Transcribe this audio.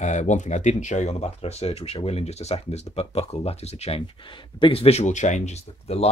One thing I didn't show you on the Battledress Surge, which I will in just a second, is the buckle. That is a change. The biggest visual change is the